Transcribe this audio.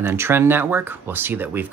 And then Trend Network, we'll see that we've